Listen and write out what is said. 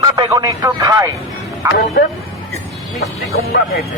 বেগুন একটু খাই, বলতেন মিষ্টি কুমড়া খেতে।